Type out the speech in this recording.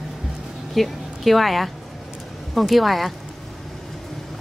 Kêu ai à? Con kêu ai à?